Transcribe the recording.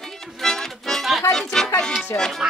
Выходите, выходите.